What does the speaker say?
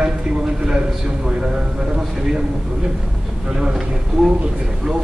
Antiguamente la depresión no era concebida como un problema. El problema lo tenías tú porque eras flojo.